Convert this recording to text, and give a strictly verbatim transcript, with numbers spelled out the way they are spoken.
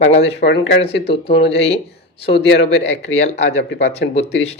Bangladesh foreign কারেন্সির তথ্য অনুযায়ী Saudi আরবের এক রিয়াল আজ আপনি পাচ্ছেন বত্রিশ।